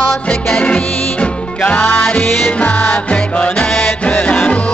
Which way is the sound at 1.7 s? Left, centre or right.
Left.